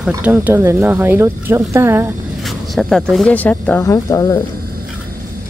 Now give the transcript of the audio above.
Họ trong trong thì nó hỏi lúc trong ta sao ta tự nhiên sao ta không tỏ lợi.